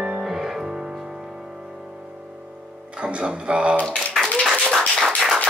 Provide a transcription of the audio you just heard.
감사합니다.